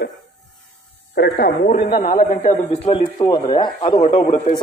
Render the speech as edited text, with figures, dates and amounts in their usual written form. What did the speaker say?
ಕರೆಕ್ಟಾ? 3ರಿಂದ 4 ಗಂಟೆ ಅದು ಬಿಸಿಲಲ್ಲಿ ಇತ್ತು ಅಂದ್ರೆ ಅದು ಹೊಟ್ಟೋಗ್ಬಿಡುತ್ತೆ.